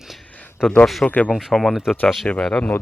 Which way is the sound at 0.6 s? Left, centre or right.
Centre.